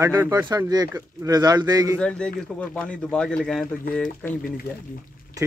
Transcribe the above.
100% ये रिजल्ट देगी। रिजल्ट देगी। इसको ऊपर पानी दबा के लगाएं तो ये कहीं भी नहीं जाएगी।